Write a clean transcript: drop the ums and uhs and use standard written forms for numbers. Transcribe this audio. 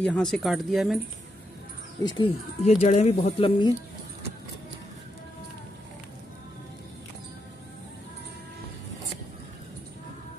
यहाँ से काट दिया है मैंने। इसकी ये जड़ें भी बहुत लंबी हैं।